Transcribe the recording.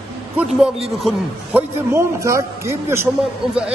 Guten Morgen, liebe Kunden. Heute Montag geben wir schon mal unser